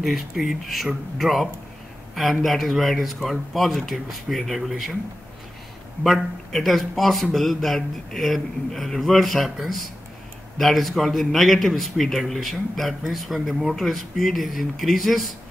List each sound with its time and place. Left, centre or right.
0.0 s a man's voice: centre
6.0 s a man's voice: centre